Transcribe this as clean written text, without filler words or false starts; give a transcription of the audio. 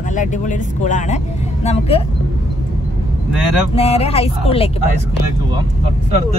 നല്ല അടിപൊളി ഒരു സ്കൂളാണ്. നമുക്ക് നേരെ ഹൈസ്കൂളിലേക്ക് പോവാം. തൊട്ടടുത്ത്.